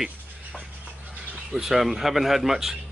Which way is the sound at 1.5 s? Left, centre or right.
Centre.